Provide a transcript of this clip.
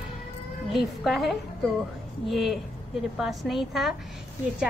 Leaf का है, तो ये मेरे पास नहीं था। ये।